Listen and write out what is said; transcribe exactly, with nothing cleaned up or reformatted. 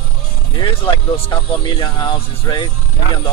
Here's like those couple of million houses, right? Million.